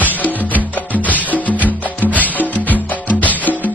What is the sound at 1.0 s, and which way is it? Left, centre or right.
Music, left.